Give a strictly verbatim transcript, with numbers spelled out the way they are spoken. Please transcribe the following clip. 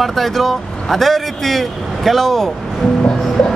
ಮಾಡ್ತಾಯಿದ್ರು. ಅದೇ ರೀತಿ ಕೆಲವು.